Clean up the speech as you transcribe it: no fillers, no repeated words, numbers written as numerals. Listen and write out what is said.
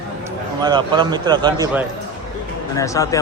અમારા પરમ મિત્ર કાંતિભાઈ અને સાથે.